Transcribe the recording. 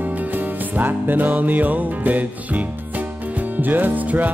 Slapping on the old bed sheets. Just try.